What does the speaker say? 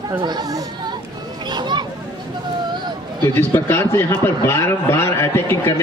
तो जिस प्रकार से यहाँ पर बारंबार अटैकिंग करने।